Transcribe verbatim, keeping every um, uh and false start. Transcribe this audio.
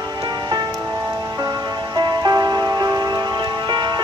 (no speech)